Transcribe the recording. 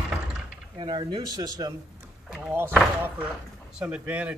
And our new system will also offer some advantages.